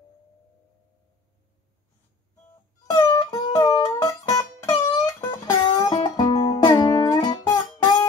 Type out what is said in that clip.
(no speech)